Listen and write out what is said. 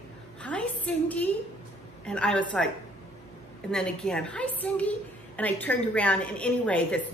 "Hi, Cindye." And I was like, and then again, "Hi, Cindye." And I turned around, and anyway, this